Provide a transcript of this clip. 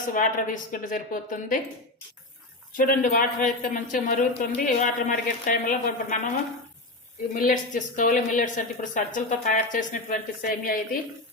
Water తీసుకుంటే సరిపోతుంది. చూడండి, వాటర్ అయితే మంచిగా మరుగుతుంది. వాటర్ మరిగే టైంలో ఇప్పుడు మనము ఈ మిల్లెట్స్ తీసుకోవాలి. మిల్లెట్స్ అంటే ఇప్పుడు సజ్జలతో తయారు చేసినటువంటి సేమియా ఇది.